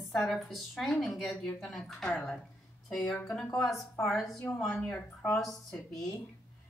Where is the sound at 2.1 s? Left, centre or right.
Left.